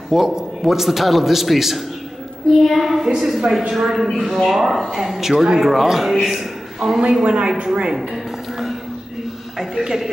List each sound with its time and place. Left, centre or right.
0.1 s a man's voice: centre
7.2 s speech: right
8.1 s music: centre
9.6 s a man's voice: centre